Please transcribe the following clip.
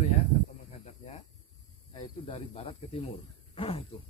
Ya, atau menghadapnya, yaitu dari barat ke timur. Itu.